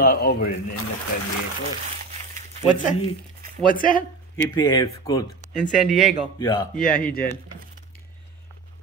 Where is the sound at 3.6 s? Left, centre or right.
Left.